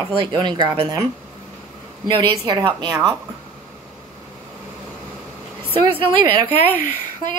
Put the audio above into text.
I feel like going and grabbing them. Nobody's here to help me out. So we're just gonna leave it, okay? Like